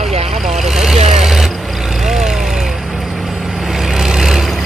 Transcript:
Vàng nó bò được thấy chưa?